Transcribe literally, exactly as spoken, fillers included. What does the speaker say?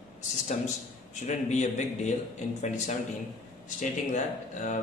Systems shouldn't be a big deal in twenty seventeen, stating that uh,